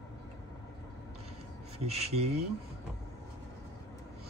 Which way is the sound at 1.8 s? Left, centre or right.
Centre.